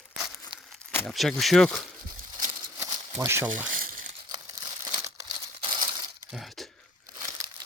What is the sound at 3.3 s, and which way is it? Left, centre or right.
Speech, right.